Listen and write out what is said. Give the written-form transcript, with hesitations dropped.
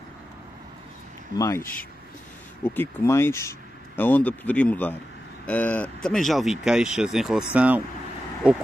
Mais, o que é que mais a Honda poderia mudar? Também já ouvi queixas em relação ao